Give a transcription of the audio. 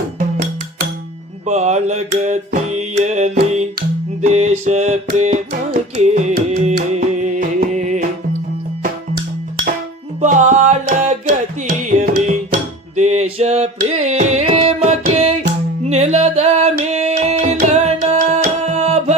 ಬಾಳಗತಿಯಲಿ ದೇಶ ಪ್ರೇಮಕ್ಕೆ, ಬಾಳಗತಿಯಲಿ ದೇಶ ಪ್ರೇಮಕ್ಕೆ ನೆಲದ ಮೇಲಣ.